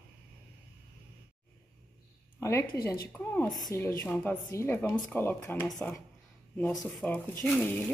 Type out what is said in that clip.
Olha aqui, gente, com o auxílio de uma vasilha, vamos colocar nosso floco de milho.